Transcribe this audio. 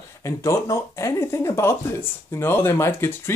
and don't know anything about this. You know, they might get treated.